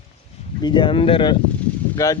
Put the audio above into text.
બીજા અંદર. ગાજર.